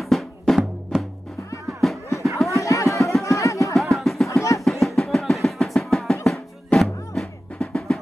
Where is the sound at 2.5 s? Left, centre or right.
Left.